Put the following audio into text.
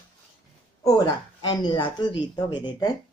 Ora è nel lato dritto, vedete?